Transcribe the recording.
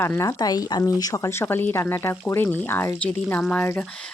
রান্না, তাই আমি সকাল সকালই রান্নাটা করে নিই। আর যেদিন আমার